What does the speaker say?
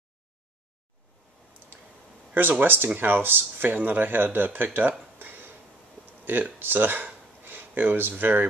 Here's a Westinghouse fan that I had picked up. It was very